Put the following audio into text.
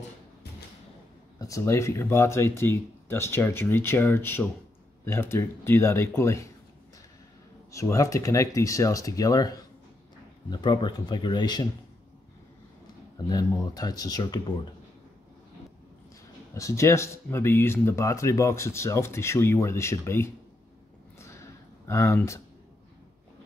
That's the life of your battery to discharge and recharge, so they have to do that equally. So we'll have to connect these cells together in the proper configuration, and then we'll attach the circuit board. I suggest maybe using the battery box itself to show you where they should be. And